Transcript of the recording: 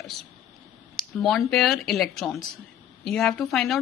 Bond pair electrons. You have to find out.